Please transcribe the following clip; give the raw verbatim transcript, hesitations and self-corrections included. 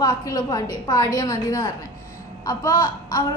ബാക്കിയുള്ള പാടി പാടിയാൽ മതി എന്ന് പറഞ്ഞു. അപ്പോൾ അവൾ.